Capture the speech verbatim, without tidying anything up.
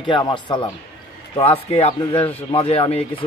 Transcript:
আমার সালাম। তো আজকে আপনাদের মাঝে আমি কিছু।